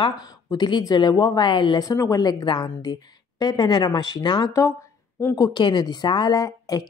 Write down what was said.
Utilizzo le uova L, sono quelle grandi, pepe nero macinato, un cucchiaino di sale e